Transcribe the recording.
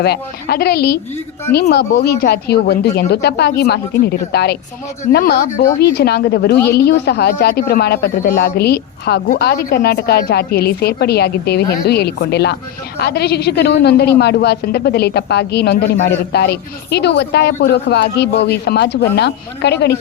ಅದರಲ್ಲಿ ನಿಮ್ಮ ಬೋವಿ ಜಾತಿಯು ಒಂದು ಎಂದು ತಪ್ಪಾಗಿ ಮಾಹಿತಿ ನೀಡಿರುತ್ತಾರೆ. ನಮ್ಮ ಬೋವಿ ಜನಾಂಗದವರು ಎಲ್ಲಿಯೂ ಸಹ ಜಾತಿ ಪ್ರಮಾಣ ಪತ್ರದಲ್ಲಾಗಲಿ ಹಾಗೂ ಆದಿ ಕರ್ನಾಟಕ ಜಾತಿಯಲ್ಲಿ ಸೇರ್ಪಡೆಯಾಗಿದ್ದೇವೆ ಎಂದು ಹೇಳಿಕೊಂಡಿಲ್ಲ. ಆದರೆ ಶಿಕ್ಷಕರು ನೋಂದಣಿ ಮಾಡುವ ಸಂದರ್ಭದಲ್ಲಿ ತಪ್ಪಾಗಿ ನೋಂದಣಿ ಮಾಡಿರುತ್ತಾರೆ. ಇದು ಒತ್ತಾಯಪೂರ್ವಕವಾಗಿ ಬೋವಿ ಸಮಾಜವನ್ನ ಕಡೆಗಣಿಸುವ.